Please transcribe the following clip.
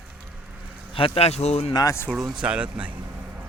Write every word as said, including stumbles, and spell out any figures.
हताश होऊन नाद सोडून चालत नाही.